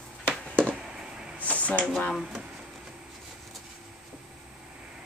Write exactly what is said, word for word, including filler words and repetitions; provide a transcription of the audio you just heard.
So, um,